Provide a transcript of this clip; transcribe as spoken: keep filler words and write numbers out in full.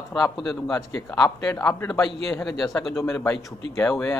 और आपको दे दूंगा आज के एक अपडेट। अपडेट भाई ये है कि जैसा कि जो मेरे भाई छुट्टी गए हुए हैं।